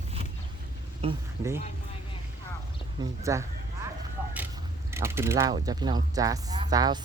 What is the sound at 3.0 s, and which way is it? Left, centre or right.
Speech, centre.